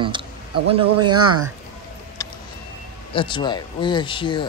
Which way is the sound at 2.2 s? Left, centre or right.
Centre.